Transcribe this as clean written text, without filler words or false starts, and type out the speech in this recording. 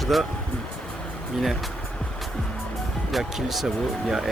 Da yine ya kilise bu ya.